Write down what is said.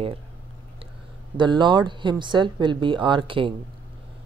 The Lord Himself will be our King.